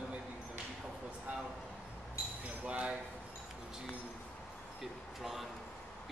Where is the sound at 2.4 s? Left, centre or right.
Centre.